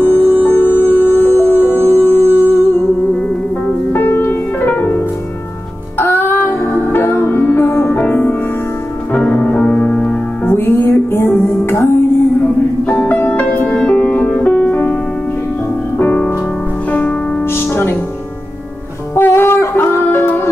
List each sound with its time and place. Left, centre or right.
0.0 s music: left
3.9 s music: left
10.4 s music: left
12.8 s music: left
16.0 s music: left
17.6 s music: left
19.1 s music: left
20.0 s music: left